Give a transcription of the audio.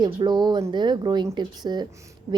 எவ்வளோ வந்து growing tips.